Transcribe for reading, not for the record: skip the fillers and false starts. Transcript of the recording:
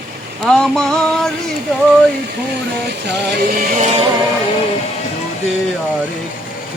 আমার হৃদয় পুড়ে ছাই গো, যদি আরেক।